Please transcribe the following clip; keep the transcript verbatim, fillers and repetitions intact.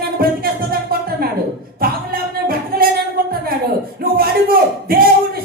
నన్ను బ్రతికేస్తుంది అనుకుంటున్నాడు. తాగు లేకపోతే నేను బ్రతకలేను అనుకుంటున్నాడు. నువ్వు అడుగు, దేవుడు.